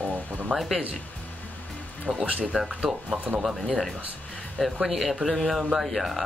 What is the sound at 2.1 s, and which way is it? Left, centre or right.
Speech, right.